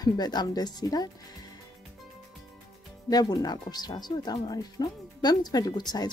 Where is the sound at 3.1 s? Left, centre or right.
Left.